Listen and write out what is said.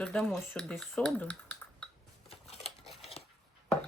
Додамо сюди соду.